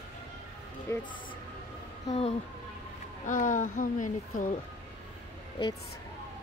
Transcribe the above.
It's how many tall? It's